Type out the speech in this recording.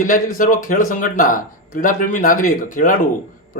जिल्ह्यातील सर्व खेळ संघटना, क्रीडाप्रेमी नागरिक, खेळाडू.